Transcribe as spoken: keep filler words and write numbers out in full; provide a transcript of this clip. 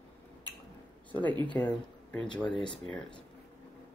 so that you can enjoy the experience.